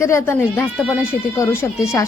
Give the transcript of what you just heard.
शेतकरी आता निर्धास्तपणे शेती करू शकते.